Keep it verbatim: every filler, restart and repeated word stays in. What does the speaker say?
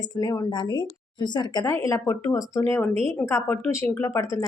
వేస్తూనే ఉండాలి. చూసారు కదా, ఇలా పొట్టు వస్తూనే ఉంది. ఇంకా పొట్టు షింక్లో పడుతుంది.